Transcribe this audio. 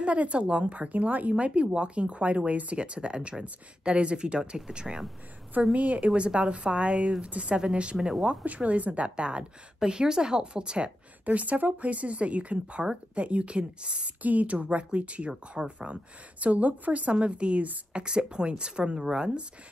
That it's a long parking lot, you might be walking quite a ways to get to the entrance. That is, if you don't take the tram. For me, it was about a 5 to 7-ish minute walk, which really isn't that bad. But here's a helpful tip. There's several places that you can park that you can ski directly to your car from. So look for some of these exit points from the runs.